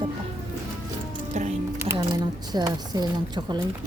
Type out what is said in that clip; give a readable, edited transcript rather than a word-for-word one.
Ito pa. Try mo pa. Dami ng sale ng chocolate.